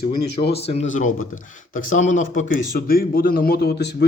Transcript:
Ви нічого з цим не зробите. Так само навпаки, сюди буде намотуватись.